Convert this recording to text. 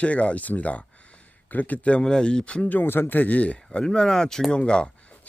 피해가 있습니다. 그렇기 때문에 이 품종 선택이 얼마나 중요한가.